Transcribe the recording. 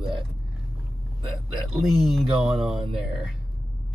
That lean going on there.